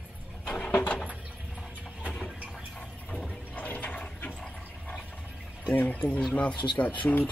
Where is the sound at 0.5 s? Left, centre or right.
Left.